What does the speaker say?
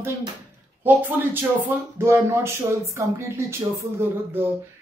Hopefully cheerful, though I'm not sure it's completely cheerful, the